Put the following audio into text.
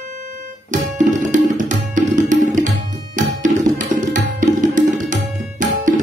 (no speech)